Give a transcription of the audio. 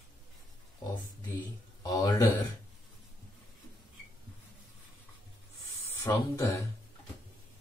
Of the order from the